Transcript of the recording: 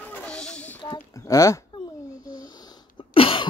Eh?